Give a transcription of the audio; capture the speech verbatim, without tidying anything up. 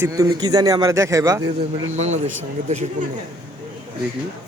তুমি কি জানি আমার দেখাইবা? মেড ইন বাংলাদেশ, আমাদের দেশের পণ্য। দেখি।